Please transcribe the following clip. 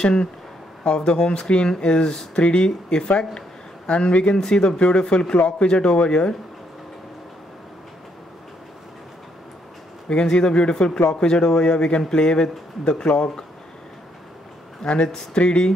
Of the home screen is 3D effect, and we can see the beautiful clock widget over here. We can see the beautiful clock widget over here. We can play with the clock and it's 3D.